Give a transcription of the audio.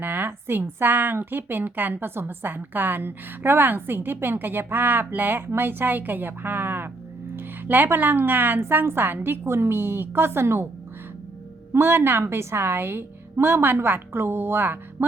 นะสิ่งสร้างที่เป็นการผสมผสานกัน ระหว่างสิ่งที่เป็นกายภาพและไม่ใช่กายภาพ และพลังงานสร้างสรรค์ที่คุณมีก็สนุก เมื่อนำไปใช้ เมื่อมันหวาดกลัวเมื่อ